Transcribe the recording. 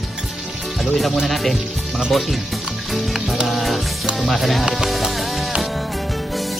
Haluin lang muna natin, mga bossing, para tumasa na yung ating pampalasa.